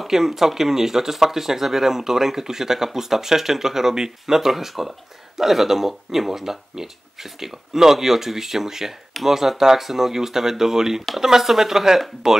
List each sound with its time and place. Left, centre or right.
0.0 s speech: centre